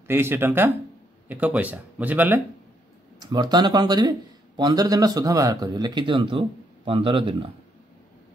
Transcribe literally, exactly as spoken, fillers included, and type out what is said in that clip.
ତେଇଶ ଟଙ୍କା ଏକ ପଇସା। ବୁଝିପାରିଲେ? ବର୍ତ୍ତମାନ କ'ଣ କରିବେ? ପନ୍ଦର ଦିନ ସୁଧ ବାହାର କରିବେ। ଲେଖିଦିଅନ୍ତୁ ପନ୍ଦର ଦିନ।